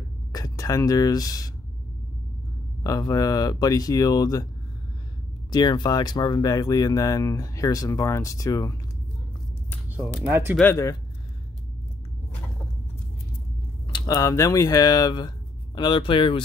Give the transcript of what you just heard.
Contenders of Buddy Hield, De'Aaron Fox, Marvin Bagley, and then Harrison Barnes too. So not too bad there. Then we have another player who's